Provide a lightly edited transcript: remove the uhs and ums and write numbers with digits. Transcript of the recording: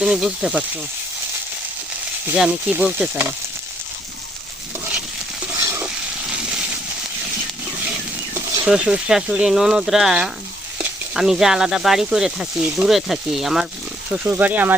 তুমি বুঝতে পারছো যে আমি কি বলতে চাই। শ্বশুর শাশুড়ি ননদরা, আমি যে আলাদা বাড়ি করে থাকি, দূরে থাকি, আমার শ্বশুর বাড়ি আমার।